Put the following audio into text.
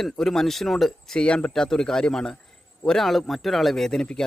ഒരു മനുഷ്യനോട് ചെയ്യാൻ പറ്റാത്തൊരു കാര്യമാണ് ഒരാൾ മറ്റൊരാളെ വേദനിപ്പിക്കുക.